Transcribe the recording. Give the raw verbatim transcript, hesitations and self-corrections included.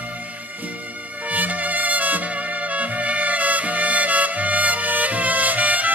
(no speech)